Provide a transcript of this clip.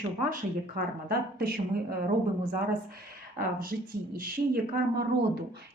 Ваша є карма, да, те, що ми робимо зараз в житті. І ще є карма роду.